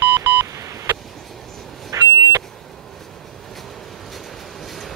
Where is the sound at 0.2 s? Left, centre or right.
Right.